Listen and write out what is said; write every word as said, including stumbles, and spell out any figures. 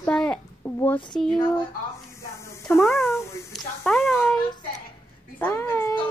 But we'll see you tomorrow. Bye, guys. Bye.